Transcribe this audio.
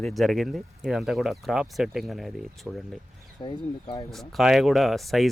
జరిగింది. ఇదంతా కూడా క్రాప్ సెట్టింగ్ అనేది చూడండి. సైజ్ ఉంది కాయ కూడా. కాయ కూడా సైజ్.